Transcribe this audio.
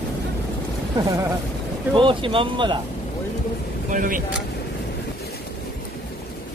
帽子まんまだ。燃えゴミ。